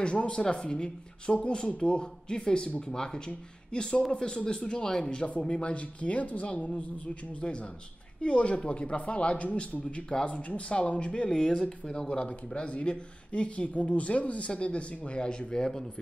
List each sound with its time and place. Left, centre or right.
0.0 s speech: left
11.2 s speech: centre